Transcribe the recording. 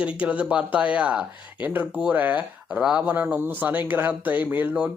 இருக்கிறது பார்த்தாயா என்று கூற ராவணனும் சனி கிரகத்தை மேல் நோக்கி.